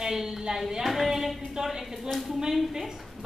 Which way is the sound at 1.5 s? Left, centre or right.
Centre.